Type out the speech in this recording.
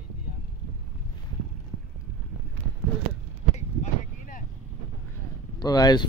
तो गाइस।